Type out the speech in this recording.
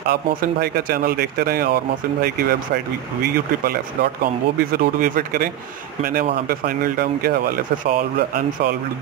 आप मोहसिन भाई का चैनल देखते रहें और मोहसिन भाई की वेबसाइट vuff.com वो भी ज़रूर विज़िट करें। मैंने वहाँ पे फाइनल टर्म के हवाले से सॉल्व्ड अनसॉल्व्ड।